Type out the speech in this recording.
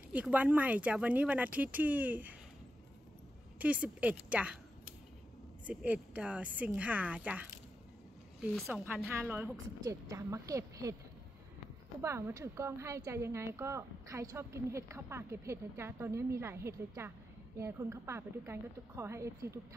อีกวันใหม่จ้ะวันนี้วันอาทิตย์ที่ 11จ้ะ11สิงหาจ้ะ ปี 2567จ้ะมาเก็บเห็ด ผู้บ่าวมาถือกล้องให้จ้ะยังไงก็ใครชอบกินเห็ดเข้าป่าเก็บเห็ดนะจ๊ะตอนนี้มีหลายเห็ดเลยจ้ะยังไงคนเข้าป่าไปด้วยกันก็ขอให้ FC ทุก